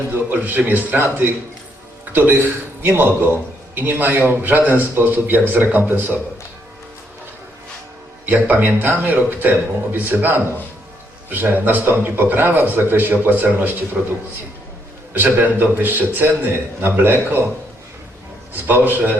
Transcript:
Olbrzymie straty, których nie mogą i nie mają w żaden sposób jak zrekompensować. Jak pamiętamy, rok temu obiecywano, że nastąpi poprawa w zakresie opłacalności produkcji, że będą wyższe ceny na mleko, zboże.